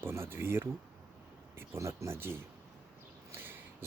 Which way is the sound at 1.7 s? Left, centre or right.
Right.